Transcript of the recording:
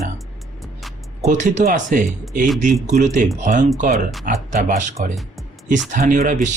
না। কথিত আছে এই দ্বীপগুলোতে ভয়ঙ্কর আত্মা বাস করে। স্থানীয়রা।